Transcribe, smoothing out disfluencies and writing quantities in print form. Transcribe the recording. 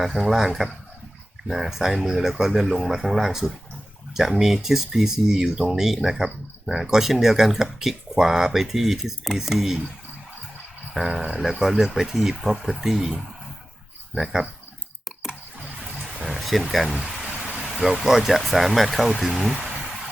ข้างล่างครับ นะซ้ายมือแล้วก็เลื่อนลงมาข้างล่างสุด จะมี This PC อยู่ตรงนี้นะครับนะก็เช่นเดียวกันครับ คลิกขวาไปที่ This PC แล้วก็เลือกไปที่ Property นะครับ เช่นกัน เราก็จะสามารถเข้าถึง